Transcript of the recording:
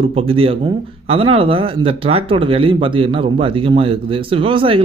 ஒரு பகுதியாகும். அதனால தான் இந்த டிராக்டரோட விலையும் பார்த்தீங்கன்னா ரொம்ப அதிகமாக இருக்குது. ஸோ விவசாயிகள்.